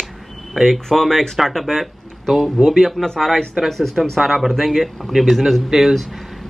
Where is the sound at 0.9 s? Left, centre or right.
Centre.